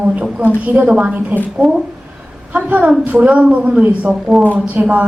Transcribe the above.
조금 기대도 많이 됐고 한편은 두려운 부분도 있었고 제가.